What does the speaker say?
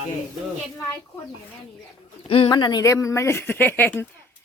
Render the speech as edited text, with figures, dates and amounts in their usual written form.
เห็นหลายคนอย่างนี้แหละ มันอันนี้เด้มันจะแดง